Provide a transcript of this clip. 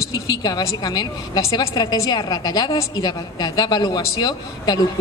Justifica bàsicament la seva estratègia de retallades i de devaluació de.